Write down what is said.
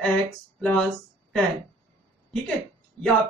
x plus 10, ठीक है। या।